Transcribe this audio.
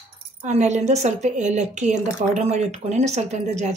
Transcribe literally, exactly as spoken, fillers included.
ಆಮೇಲಿಂದ ಸ್ವಲ್ಪ ಏಲಕ್ಕಿ ಅಂತ ಪೌಡ್ರ್ ಮಾಡಿ ಇಟ್ಕೊಂಡೀನಿ, ಸ್ವಲ್ಪ ಇಂದ ಜಾಜಿ.